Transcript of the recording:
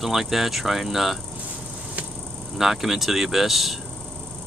Like that. Try and knock him into the abyss.